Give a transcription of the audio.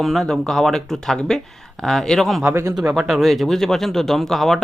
নয়, দমকা হাওয়ার একটু থাকবে, এরকমভাবে কিন্তু ব্যাপারটা রয়েছে, বুঝতে পারছেন তো? দমকা হাওয়াটা।